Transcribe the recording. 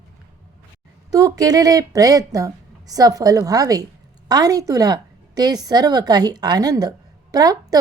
तू केलेले प्रयत्न सफल व्हावे आणि तुला ते सर्व काही आनंद प्राप्त.